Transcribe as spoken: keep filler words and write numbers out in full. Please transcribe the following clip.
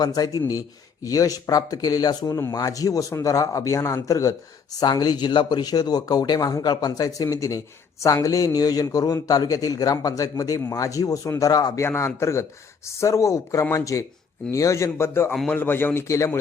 पंचायतींनी यश प्राप्त केलेले असून माझी वसुंधरा अभियानाअंतर्गत सांगली जिल्हा परिषद व कवठे महांकाळ पंचायत समितीने चांगले नियोजन करून तालुक्यातील ग्रामपंचायतमध्ये माझी वसुंधरा अभियानाअंतर्गत सर्व उपक्रमांचे नियोजनबद्ध अंमलबजावणी केल्यामुळे.